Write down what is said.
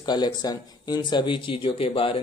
Collection, इन सभी चीज़ों के बारे।